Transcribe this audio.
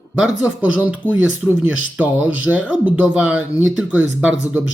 Bardzo w porządku jest również to, że obudowa nie tylko jest bardzo dobrze